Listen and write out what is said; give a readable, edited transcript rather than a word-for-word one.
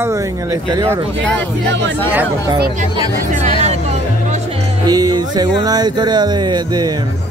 En el exterior. Y según la historia de